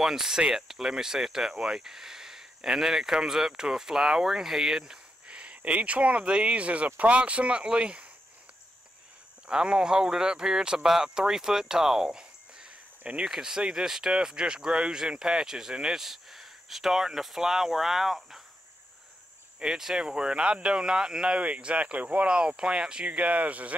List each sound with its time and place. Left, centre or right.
0.0 s speech: centre
9.5 s speech: centre
19.6 s speech: centre
21.4 s speech: right